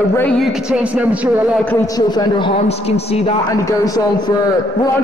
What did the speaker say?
Ryu contains no material likely to offend or harm, so you can see that, and he goes on for, we're on.